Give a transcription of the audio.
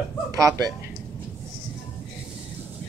Pop it.